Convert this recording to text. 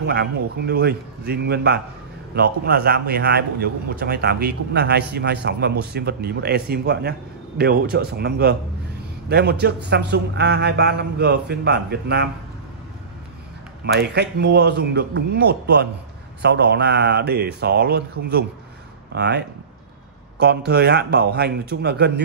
Không ám hồ, không lưu hình, zin nguyên bản. Nó cũng là RAM 12, bộ nhớ cũng 128 GB, cũng là hai sim hai sóng và một sim vật lý, một eSIM các bạn nhé. Đều hỗ trợ sóng 5G. Đây một chiếc Samsung A23 5G phiên bản Việt Nam. Máy khách mua dùng được đúng một tuần, sau đó là để xó luôn, không dùng. Đấy. Còn thời hạn bảo hành nói chung là gần như.